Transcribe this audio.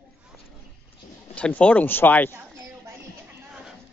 Thành phố Đồng Xoài.